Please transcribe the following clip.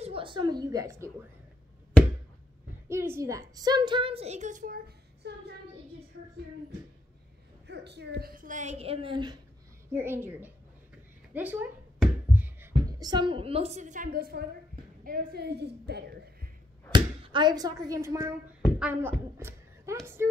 Is what some of you guys do. You just do that. Sometimes it goes far. Sometimes it just hurts your leg and then you're injured. This one, most of the time goes farther, and also is just better. I have a soccer game tomorrow. I'm Baxter.